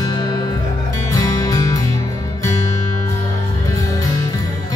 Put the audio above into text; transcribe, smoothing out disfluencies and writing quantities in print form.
(no speech)